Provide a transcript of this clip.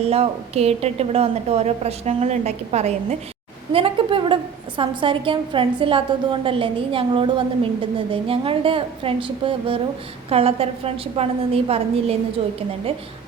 എല്ലാം കേട്ടിട്ട് ഇവിടെ വന്നിട്ട് ഓരോ പ്രശ്നങ്ങൾ ഉണ്ടാക്കി പറയുന്നു. നിനക്കിപ്പോൾ ഇവിടെ സംസാരിക്കാൻ ഫ്രണ്ട്സ് ഇല്ലാത്തത് കൊണ്ടല്ലേ നീ ഞങ്ങളോട് വന്ന് മിണ്ടുന്നത്? ഞങ്ങളുടെ ഫ്രണ്ട്ഷിപ്പ് വെറും കള്ളത്തര ഫ്രണ്ട്ഷിപ്പാണെന്ന് നീ പറഞ്ഞില്ലേ എന്ന് ചോദിക്കുന്നുണ്ട്.